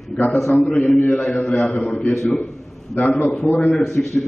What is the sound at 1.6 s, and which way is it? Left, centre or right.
Speech, left.